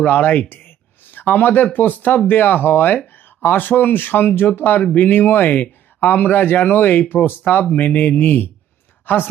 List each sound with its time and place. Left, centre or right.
0.0 s speech: left